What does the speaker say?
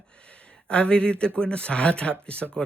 આવી રીતે કોઈને સાથ આપી શકો.